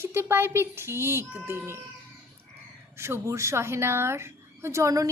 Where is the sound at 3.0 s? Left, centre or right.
Right.